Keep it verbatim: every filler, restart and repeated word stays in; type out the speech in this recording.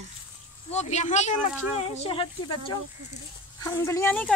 वो यहाँ पे मक्खियाँ हैं शहद की बच्चों, उंगलियां नहीं।